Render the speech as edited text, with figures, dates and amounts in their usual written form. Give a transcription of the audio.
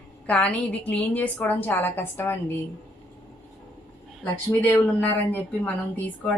కానీ ఇది క్లీన్ చేసుకోవడం చాలా కష్టం అండి. లక్ష్మీదేవులు ఉన్నారని చెప్పి మనం తీసుకోవడం.